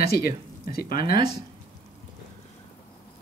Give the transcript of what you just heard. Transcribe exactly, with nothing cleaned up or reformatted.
Nasi je. Nasi panas.